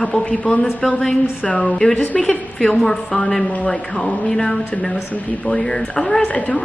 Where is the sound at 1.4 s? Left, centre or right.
Left.